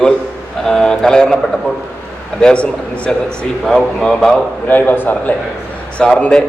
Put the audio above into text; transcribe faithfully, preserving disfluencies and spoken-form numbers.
കാലഹരണപ്പെട്ടപ്പോൾ Devaswom administrator Shri Babu Babu Guruvayur Babu sir അല്ലേ, സാറിന്റെ.